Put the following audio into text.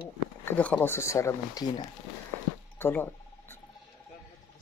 كده خلاص السربنتينة طلعت.